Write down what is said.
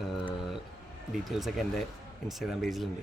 ഡീറ്റെയിൽസൊക്കെ എന്റെ ഇൻസ്റ്റാഗ്രാം പേജിലുണ്ട്.